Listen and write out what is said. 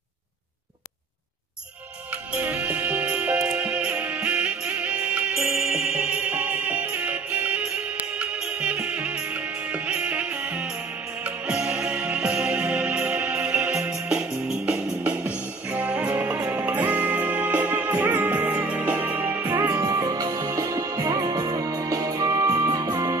(no speech)